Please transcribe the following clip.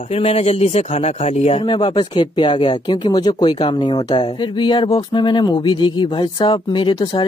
फिर मैंने जल्दी से खाना खा लिया। फिर मैं वापस खेत पे आ गया क्योंकि मुझे कोई काम नहीं होता है। फिर VR box में मैंने मूवी देखी। भाई साहब मेरे तो सारे।